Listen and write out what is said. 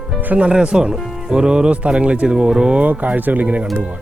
പക്ഷെ നല്ല രസമാണ് ഓരോരോ സ്ഥലങ്ങളിൽ ചെല്ലുമ്പോൾ ഓരോ കാഴ്ചകളിങ്ങനെ കണ്ടുപോകാൻ.